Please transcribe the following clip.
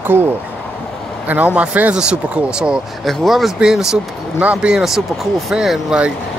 Cool. And all my fans are super cool. So if whoever's not being a super cool fan, like,